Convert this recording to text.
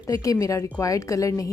तक कि मेरा रिक्वायर्ड कलर नहीं।